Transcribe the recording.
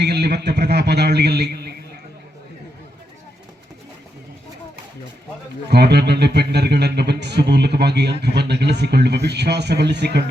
ಮತ್ತೆ ಪ್ರತಾಪ ದಾಳಿಯಲ್ಲಿ ಕಾರ್ನರ್ನಲ್ಲಿ ಡಿಫೆಂಡರ್ಗಳನ್ನು ಬಂಧಿಸುವ ಮೂಲಕವಾಗಿ ಅಂಕವನ್ನು ಗಳಿಸಿಕೊಳ್ಳುವ ವಿಶ್ವಾಸ ಬೆಳೆಸಿಕೊಂಡು.